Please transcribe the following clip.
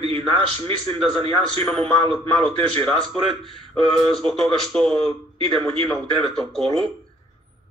I naš, mislim da za nijansu imamo malo, malo teži raspored, zbog toga što idemo njima u devetom kolu.